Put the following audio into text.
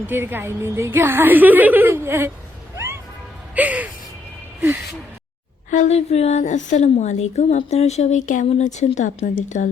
আন্টির কাহিনী দেখে। হ্যালো এভরিওয়ান, আসসালামু আলাইকুম। আপনারা সবাই কেমন আছেন? তো আপনাদের তো।